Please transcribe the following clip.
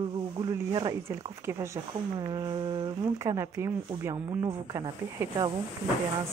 وقولوا لي الرأي ديالكم كيفاش جاكم mon canapé ou bien mon nouveau canapé، حيت avant كنت دايرة.